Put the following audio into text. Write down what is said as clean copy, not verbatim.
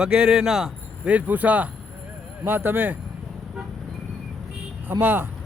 વગેરેના વેશભૂષામાં તમે આમાં.